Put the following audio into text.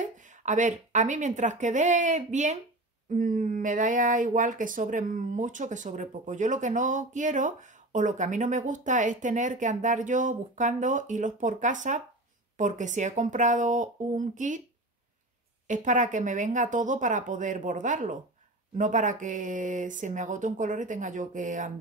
A ver, a mí mientras quede bien, me da igual que sobre mucho que sobre poco. Yo lo que no quiero o lo que a mí no me gusta es tener que andar yo buscando hilos por casa, porque si he comprado un kit es para que me venga todo para poder bordarlo, no para que se me agote un color y tenga yo que andar.